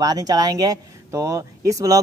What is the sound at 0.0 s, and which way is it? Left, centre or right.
Speech, right.